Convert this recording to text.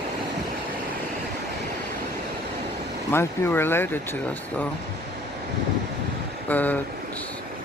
Might be related to us though. But.